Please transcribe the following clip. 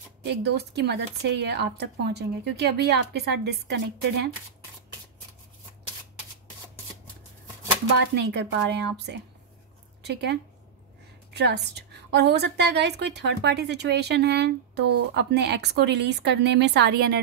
एक दोस्त की मदद से ये आप तक पहुंचेंगे, क्योंकि अभी आपके साथ डिस्कनेक्टेड हैं, बात नहीं कर पा रहे हैं आपसे, ठीक है। ट्रस्ट। और हो सकता है गाइस कोई third party situation है तो अपने एक्स को रिलीज करने में सारी एनर्जी।